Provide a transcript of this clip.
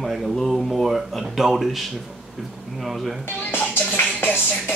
Like a little more adultish, if you know what I'm saying.